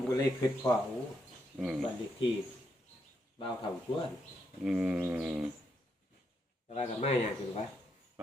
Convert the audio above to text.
ก็เลยคิดว่าโอ้ อืม บ้านเลขที่บ่าวเฒ่าตัว อืม แต่ว่าก็มายากอยู่วะ